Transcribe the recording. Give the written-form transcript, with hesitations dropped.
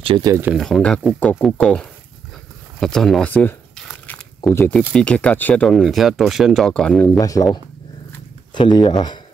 Chế chế chuẩn hòn cá cú cô nó cho nó xứ. Cú chỉ tự bị cái cá chế cho nửa theo cho xuyên cho cả nửa lại lâu. Thế thì à.